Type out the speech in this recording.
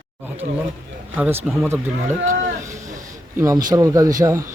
রহমতুল্লাহ। হাফেজ মোহাম্মদ আব্দুল মালেক, ইমাম সরল কাজী শাহ।